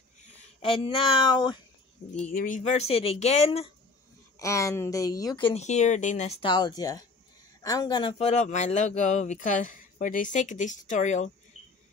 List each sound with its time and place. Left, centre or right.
0.6 s speech: left
2.3 s speech: left
4.4 s speech: centre; by 11.2 s left